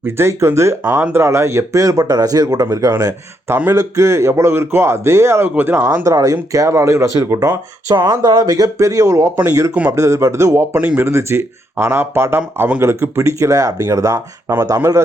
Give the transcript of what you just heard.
விஜய்க்கு வந்து ஆந்திராவில் எப்பேற்பட்ட ரசிகர் கூட்டம் இருக்காங்கன்னு, தமிழுக்கு எவ்வளவு இருக்கோ அதே அளவுக்கு பார்த்தீங்கன்னா ஆந்திராலையும் கேரளாலையும் ரசிகர் கூட்டம். ஸோ ஆந்திராவில் மிகப்பெரிய ஒரு ஓப்பனிங் இருக்கும் அப்படின்னு எதிர்பார்த்தது. ஓப்பனிங் இருந்துச்சு. ஆனால் படம் அவங்களுக்கு பிடிக்கல அப்படிங்கிறது தான். நம்ம தமிழ்.